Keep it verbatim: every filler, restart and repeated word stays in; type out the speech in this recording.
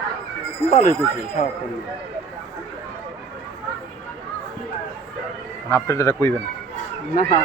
ভালোই কইছে, খারাপ কোনো না। মানে আপনি যেটা কইবেন। না।